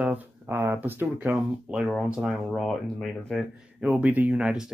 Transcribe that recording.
But still to come later on tonight on Raw in the main event, it will be the United States.